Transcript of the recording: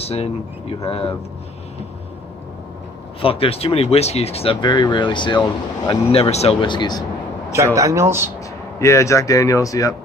You have... Fuck, there's too many whiskeys because I very rarely sell them. I never sell whiskeys. Jack Daniels? Yeah, Jack Daniels, yep.